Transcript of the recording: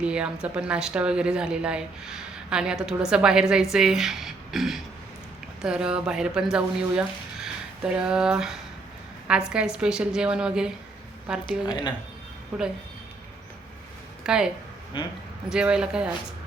आहे. आमचा पण नाश्ता वगैरे झालेला आहे आणि आता थोडंसं बाहेर जायचं आहे, तर बाहेर पण जाऊन येऊया. तर आज काय स्पेशल जेवण वगैरे, पार्टी वगैरे? आहे ना. कुठं आहे? काय आहे? हं? जेवायला काय आज?